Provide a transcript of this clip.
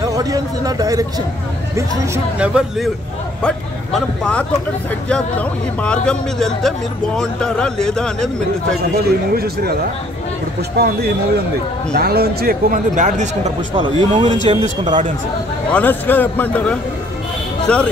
Audience in a direction which we should never leave. But మనం path ఒకటి set చేస్తాం, ఈ మార్గం మీద వెళ్తే మీరు బాగుంటారా లేదా అనేది మీరు డిసైడ్. సపోజ్ ఈ మూవీ చూసారు కదా, ఇప్పుడు పుష్ప ఉంది, ఈ మూవీ ఉంది, దానిలో నుంచి ఎక్కువ మంది బ్యాట్ తీసుకుంటారు పుష్పలో. ఈ మూవీ నుంచి ఏం తీసుకుంటారు ఆడియన్స్? ఆనెస్ట్గా చెప్పమంటారా సార్?